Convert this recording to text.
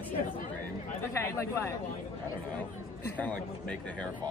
Cream. Okay, like what? I don't know. Kind of like make the hair fall.